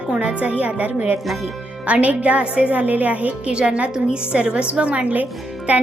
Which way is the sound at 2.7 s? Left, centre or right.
Right.